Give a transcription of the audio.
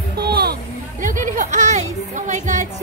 Home. Look at her eyes. Oh my God.